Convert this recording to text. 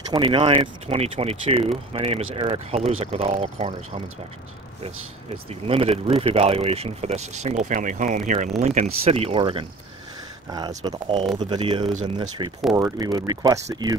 29th, 2022. My name is Eric Haluzik with All Corners Home Inspections. This is the limited roof evaluation for this single-family home here in Lincoln City, Oregon. As with all the videos in this report, we would request that you